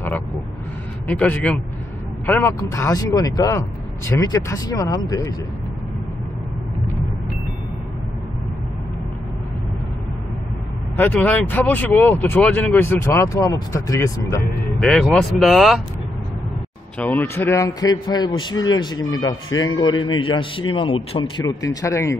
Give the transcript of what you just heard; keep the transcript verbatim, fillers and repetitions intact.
달았고. 그러니까 지금 할 만큼 다 하신 거니까 재밌게 타시기만 하면 돼요 이제. 하여튼 사장님 타보시고 또 좋아지는 거 있으면 전화통화 한번 부탁드리겠습니다. 예, 예. 네, 고맙습니다. 자, 오늘 차량 케이 파이브 십일 년식입니다. 주행거리는 이제 한 십이만 오천 킬로미터 뛴 차량이고.